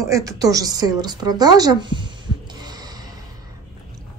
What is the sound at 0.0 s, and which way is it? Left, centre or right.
A woman's voice, centre.